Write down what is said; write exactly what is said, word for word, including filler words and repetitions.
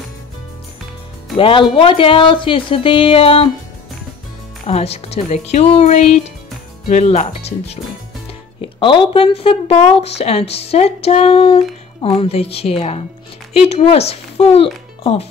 "Well, what else is there?" asked the curate reluctantly. He opened the box and sat down on the chair. It was full of